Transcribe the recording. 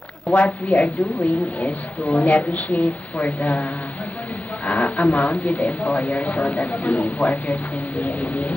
What we are doing is to negotiate for the amount with the employer so that the workers can be released.